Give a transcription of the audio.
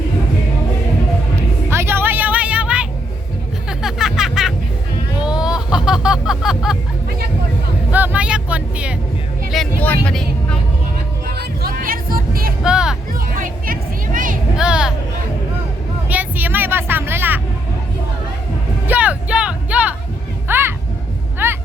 เอาโยกไว้โยกไว้โยกไว้ โอ้ เออมายากลเตียเล่นกลมาดิ เขาเปลี่ยนสุดดิ เออ ลูกข่อยเปลี่ยนสีไหม เออ เปลี่ยนสีไม่บ่ซ้ำเลยล่ะ โยโยโยฮะเอ๊ะ